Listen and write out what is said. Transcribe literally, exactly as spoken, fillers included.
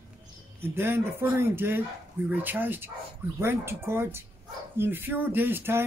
And then the following day, we were charged. We went to court. In few days' time,